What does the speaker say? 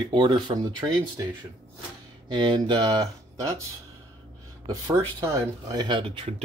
Order from the train station. And that's the first time I had a